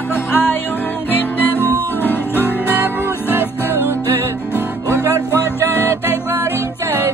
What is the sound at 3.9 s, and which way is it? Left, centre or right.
Music, right.